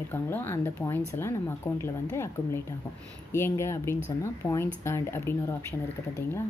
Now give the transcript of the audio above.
இருக்காங்களோ அந்த பாயிண்ட்ஸ் எல்லாம் நம்ம அக்கௌண்ட்டில் வந்து அக்குமுலேட் ஆகும். எங்கே அப்படின்னு சொன்னால் பாயிண்ட்ஸ் ஏர்ன்ட் அப்படின்னு ஒரு ஆப்ஷன் இருக்குது பார்த்தீங்களா?